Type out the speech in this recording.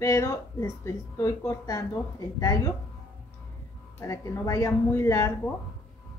Pero le estoy cortando el tallo para que no vaya muy largo.